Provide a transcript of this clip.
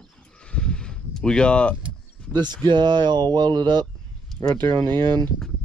We got this guy all welded up right there on the end.